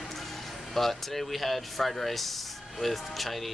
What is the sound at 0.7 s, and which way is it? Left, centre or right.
Speech, centre.